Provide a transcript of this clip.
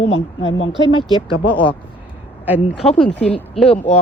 หม่องเคยมาเก็บก็บ่ออก อันเขาเพิ่งสิเริ่มออก